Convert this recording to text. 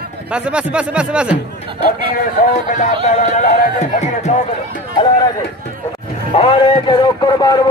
بس بس بس بس بس. فقير 100 بلا پهلوان الله راجي، فقير 100 بلا الله راجي. هاڻي جهڙو قربان.